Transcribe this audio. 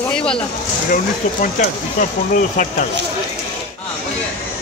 এই वाला। এটা 1950, ডিসকাউন্ট 1560 টাকা।